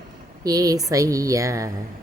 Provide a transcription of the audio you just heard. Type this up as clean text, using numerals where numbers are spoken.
ఏసయ్యా.